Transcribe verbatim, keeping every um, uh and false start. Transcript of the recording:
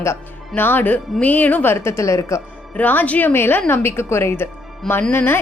நாடு மேலும் வருத்தத்துல இருக்கு. ராஜ்யம் மேல நம்பிக்கை குறையுது. மன்னனை.